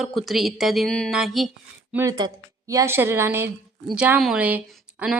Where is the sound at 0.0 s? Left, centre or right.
Centre.